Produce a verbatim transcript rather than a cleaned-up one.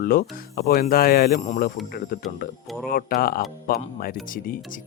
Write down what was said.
ഉള്ളൂ. അപ്പോൾ എന്തായാലും നമ്മൾ ഫുഡ് എടുത്തിട്ടുണ്ട്. പൊറോട്ട, അപ്പം, മരിച്ചിനി.